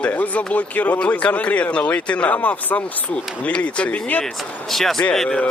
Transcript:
Вы заблокировали Вот вы конкретно лейтенант. Прямо в сам суд. Милиции. Кабинет. Сейчас Де?